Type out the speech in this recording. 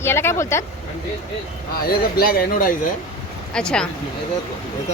याला काय बोलतात? हाँ, ये सब ब्लैक एनोडाइज है. अच्छा. याचा.